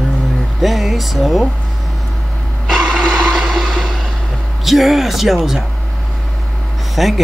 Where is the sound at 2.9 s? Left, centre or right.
Centre.